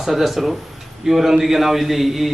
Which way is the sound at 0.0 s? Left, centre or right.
Centre.